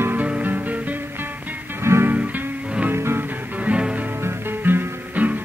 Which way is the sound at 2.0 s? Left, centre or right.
Right.